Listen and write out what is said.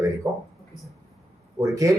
வரைக்கும். Okay sir. ஒரு கேள்வி.